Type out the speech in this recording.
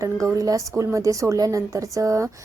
कारण गौरीला स्कूलमध्ये सोडल्यानंतरचं.